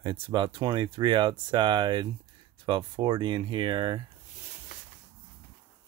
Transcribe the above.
It's about 23 outside. It's about 40 in here.